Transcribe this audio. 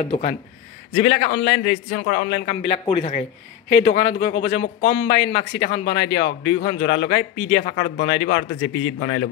দোকান, যিবিলাকে online registration কৰা, অনলাইন কামবিলাক কৰি থাকে, সেই দোকানত গৈ ক'ব যে মোক কম্বাইন মাৰ্কশ্বিট এখন বনাই দিয়ক। দুয়োখন জোৰা লগাই PDF আকাৰত বনাই দিব আৰু JPGত বনাই ল'ব।